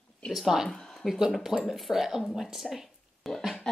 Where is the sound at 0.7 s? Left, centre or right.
Centre.